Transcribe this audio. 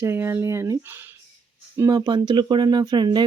చేయాలి అని. మా పంతులు కూడా నా ఫ్రెండే.